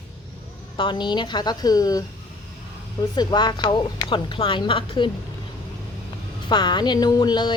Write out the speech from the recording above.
ตอนนี้นะคะก็คือ รู้สึกว่าเขาผ่อนคลายมากขึ้น ฝาเนี่ยนูนเลย